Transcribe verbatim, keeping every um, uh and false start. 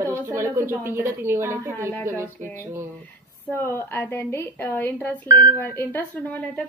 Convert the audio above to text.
ఇష్టం వాళ్ళు కొంచెం తీయగా తినేవాళ్ళైతే తీయగా ఆహా, అలాగా, ఓకే. వేసుకోవచ్చు. సో అదండి, ఇంట్రెస్ట్ లేని వాళ్ళు, ఇంట్రెస్ట్ ఉన్న వాళ్ళైతే.